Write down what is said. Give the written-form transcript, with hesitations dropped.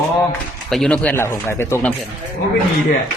ไปอยู่นำเพิ่นล่ะ ผมไปตกนำเพิ่น โอ้ ก็ดีแท้